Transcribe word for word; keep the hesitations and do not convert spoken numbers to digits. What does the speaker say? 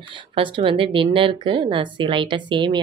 First வந்து டின்னருக்கு நான் சி லைட்டாக சேமியா.